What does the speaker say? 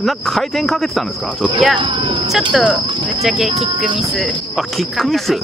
なんか回転かけてたんですか？ちょっと。いや、ちょっとぶっちゃけキックミス。あ、キックミス。